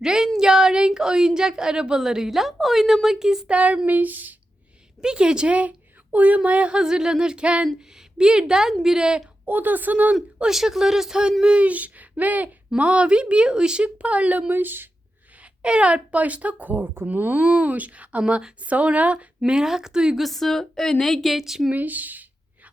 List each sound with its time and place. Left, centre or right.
0.0 s a woman's voice: centre
3.5 s a woman's voice: right
4.9 s a woman's voice: centre
9.5 s speech: right
10.5 s a woman's voice: centre; by 14.8 s right
15.6 s a woman's voice: right
19.5 s speech: centre
20.1 s a woman's voice: centre
21.3 s speech: centre
21.7 s speech: right